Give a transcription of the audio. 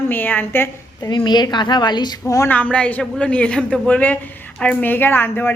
মেয়ে আনতে, তো আমি মেয়ের কাঁথা বালিশ ফোন আমরা এইসবগুলো নিয়ে এলাম, তো বলবে আর মেয়েকে আর আনতে পারি।